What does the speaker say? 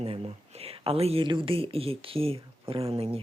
Але є люди, які поранені.